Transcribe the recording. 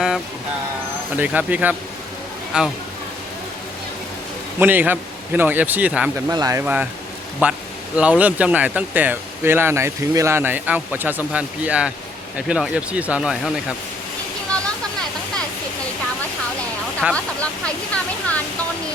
บ สวัสดีครับพี่ครับ เอา มื่อนี้ครับพี่น้อง FC ถามกันมาหลายว่า บัตรเราเริ่มจำหน่ายตั้งแต่เวลาไหนถึงเวลาไหน เอาประชาสัมพันธ์ PR ให้พี่น้อง FC สาวหน่อยเท่านี้ครับ จริงๆ เราเริ่มจำหน่ายตั้งแต่ 10 นาฬิกาเมื่อเช้าแล้ว แต่ว่าสำหรับใครที่มาไม่ทันตอนนี้